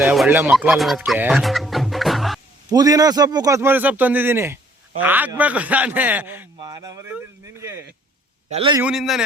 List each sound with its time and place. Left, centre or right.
0.0 s speech: centre
2.7 s a man's voice: centre
8.4 s a man's voice: centre
8.8 s a man's voice: centre